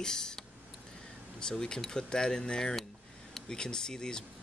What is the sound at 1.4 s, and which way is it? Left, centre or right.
Speech, centre.